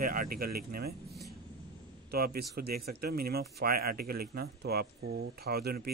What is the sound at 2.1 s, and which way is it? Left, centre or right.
A man's voice, right.